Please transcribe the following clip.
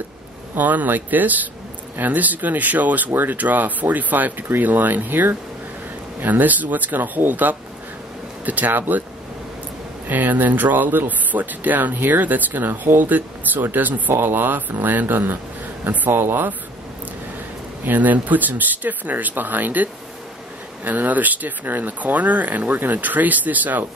On like this, and this is going to show us where to draw a 45-degree line here, and this is what's going to hold up the tablet. And then draw a little foot down here that's going to hold it so it doesn't fall off and land on the and fall off. And then put some stiffeners behind it and another stiffener in the corner, and we're going to trace this out.